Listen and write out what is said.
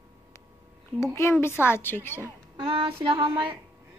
Bugün bir saat çekeceğim. Ana silah almayı.